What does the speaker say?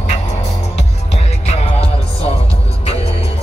Thank God it's Saturday.